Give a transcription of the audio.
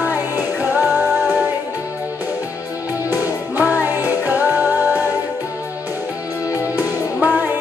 ไม่เคย ไม่เคย ไม่